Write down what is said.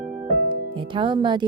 네, 다음 마디.